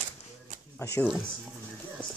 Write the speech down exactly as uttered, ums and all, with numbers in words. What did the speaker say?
My shoe.